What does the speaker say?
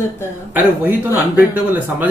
अरे वही तो ना, अनप्रेडिक्टेबल है, समझ।